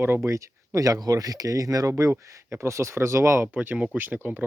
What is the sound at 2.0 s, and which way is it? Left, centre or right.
Speech, right.